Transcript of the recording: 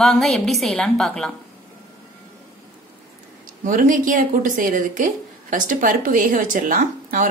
வாங்க எப்படி செய்யலாம்னு பார்க்கலாம். முருங்கைக்கீரை கூட்டு செய்யறதுக்கு ஃபர்ஸ்ட் பருப்பு வேக வச்சிடலாம். நான் ஒரு